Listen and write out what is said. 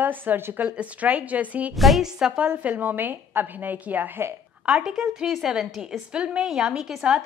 Surgical strike जैसी कई सफल फिल्मों में अभिनय किया है। आर्टिकल 370 इस फिल्म में यामी के साथ।